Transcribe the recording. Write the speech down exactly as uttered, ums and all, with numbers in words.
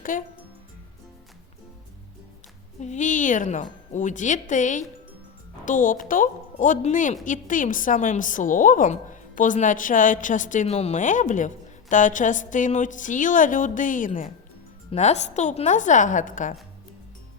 Вірно, у дітей. Тобто одним і тим самим словом позначають частину меблів та частину тіла людини. Наступна загадка.